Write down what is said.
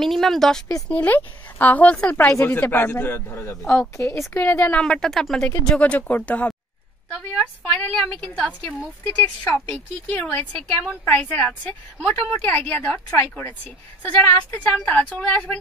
Minimum 10 piece নিলেই wholesale প্রাইসে দিতে পারবেন। ওকে, স্ক্রিনে দেওয়া নাম্বারটাতে আপনাদেরকে যোগাযোগ করতে হবে। তো ভিউয়ার্স, ফাইনালি আমি কিন্তু আজকে মুফতি টেক্স শপে কি কি রয়েছে, কেমন প্রাইসের আছে, মোটামুটি আইডিয়া দেওয়ার ট্রাই করেছি। সো যারা আসতে চান তারা চলে আসবেন।